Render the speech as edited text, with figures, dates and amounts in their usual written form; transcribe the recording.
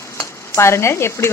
பாருங்கள் எப்படி.